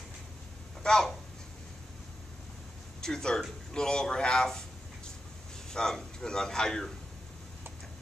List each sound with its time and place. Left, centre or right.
0.8 s a man's voice: centre
3.0 s a man's voice: centre
5.7 s a man's voice: centre